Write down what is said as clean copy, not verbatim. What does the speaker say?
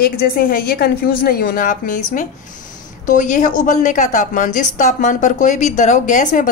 एक जैसे हैं, ये कंफ्यूज नहीं होना आप में इसमें। तो ये है उबलने का तापमान, जिस तापमान पर कोई भी द्रव गैस में।